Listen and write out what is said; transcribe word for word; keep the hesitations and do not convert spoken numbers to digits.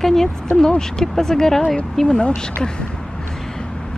Наконец-то ножки позагорают немножко.